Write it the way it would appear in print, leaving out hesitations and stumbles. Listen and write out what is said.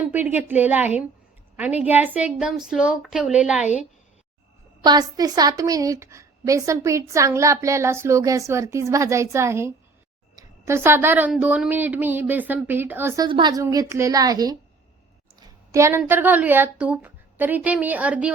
पीठ घेतलेलं आहे आणि गॅस एकदम स्लो ठेवलेला आहे. 5 ते 7 मिनिट बेसन पीठ चांगलं आपल्याला स्लो गॅसवरतीच भाजायचं आहे. तर साधारण 2 मिनिट मी बेसन पीठ असंच भाजून घेतलेलं आहे. त्यानंतर घालूया तूप. तर इथे मी अर्धी